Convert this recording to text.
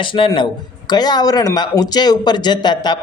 પ્રશ્ન 9, કયા આવરણમાં ઊંચાઈ ઉપર જતા તાપ